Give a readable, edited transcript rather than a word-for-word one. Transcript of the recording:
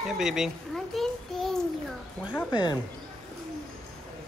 Yeah, baby. What happened?